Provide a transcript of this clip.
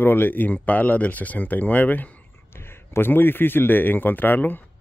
Chevrolet Impala del 69. Pues muy difícil de encontrarlo.